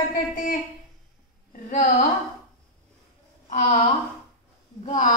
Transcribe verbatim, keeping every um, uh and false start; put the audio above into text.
करते हैं। र आ गा।